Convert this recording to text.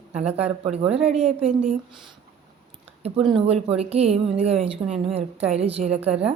నల్ల కారపొడి కూడా రెడీ అయిపోయింది. ఇప్పుడు నువ్వుల పొడికి ముందుగా వేయించుకున్న ఎండుమిరపకాయలు, జీలకర్ర.